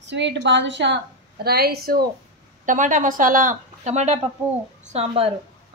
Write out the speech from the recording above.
Sweet badusha, rice, టమాటా మసాలా, టమాటా పప్పు, సాంబారు.